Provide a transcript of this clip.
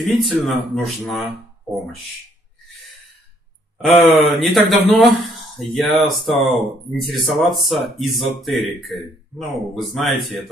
Действительно нужна помощь. Не так давно я стал интересоваться эзотерикой. Ну, вы знаете, это